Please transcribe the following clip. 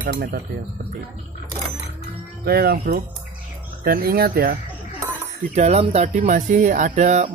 Metode yang seperti ini. Oke Kang Bro, dan ingat ya, di dalam tadi masih ada.